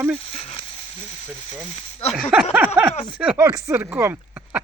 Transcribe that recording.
Сирком. Сирок з сирком.